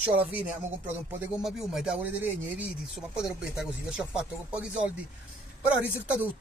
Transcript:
Alla fine abbiamo comprato un po' di gomma piuma, le tavole di legno, i viti, insomma un po' di robetta così, perciò ho fatto con pochi soldi, però il risultato.